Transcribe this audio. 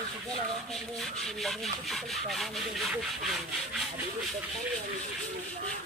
അത് ഇവർക്കൊക്കെ അറിയാം.